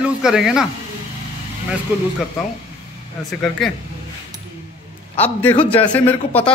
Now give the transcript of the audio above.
Loose करेंगे ना, मैं इसको लूज करता हूँ ऐसे करके। अब देखो जैसे मेरे को पता।